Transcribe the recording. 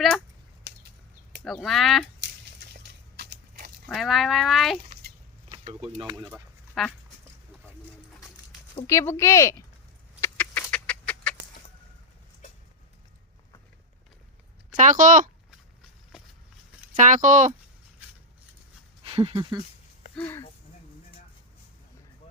เร็ว ลงมา ไวไวไวไว ไปกุดน้องมึงนะปะ ไป ปุกกี้ ปุกกี้ ชาโค ชาโค